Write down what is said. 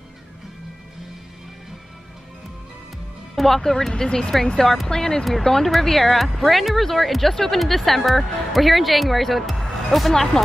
Walk over to Disney Springs. So our plan is we are going to Riviera, brand new resort. It just opened in December. We're here in January, so it opened last month.